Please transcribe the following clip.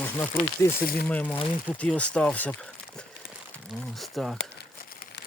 Можна пройти собі мимо, а він тут і остався б. Ось так.